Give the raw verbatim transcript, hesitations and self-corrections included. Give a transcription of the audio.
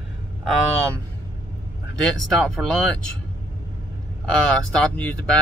Um, I didn't stop for lunch. Uh, stopped and used the bathroom.